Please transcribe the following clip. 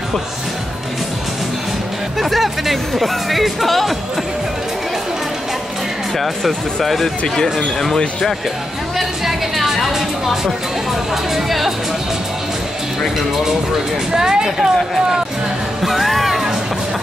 What's happening? Are you cold? Cass has decided to get in Emily's jacket. I've got a jacket now. Here we go. Pregnant all over again. Right? Oh no.